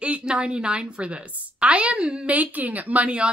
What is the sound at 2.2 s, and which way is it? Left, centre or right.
Speech, right.